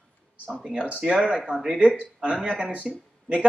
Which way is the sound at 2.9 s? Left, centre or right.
Centre.